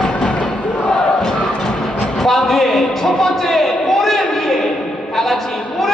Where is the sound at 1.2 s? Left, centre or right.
Centre.